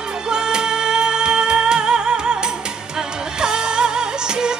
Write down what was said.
愿。啊，心。